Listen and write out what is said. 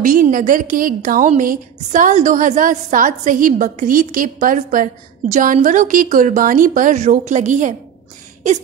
कबीर नगर के एक गांव में साल 2007 से ही बकरीद के पर्व पर जानवरों की कुर्बानी पर रोक लगी है। इस।